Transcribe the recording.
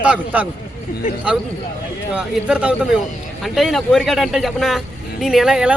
తాగు తాగు తాగుతుంది, ఇద్దరు తాగుతాం మేము. అంటే నా కోరిక అంటే చెప్పనా, నేను ఎలా ఎలా.